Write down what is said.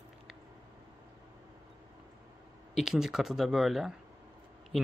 İkinci katı da böyle.